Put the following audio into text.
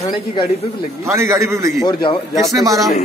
थाने की गाड़ी पे भी लगी। थाने की गाड़ी पे भी लगी। और किसने मारा?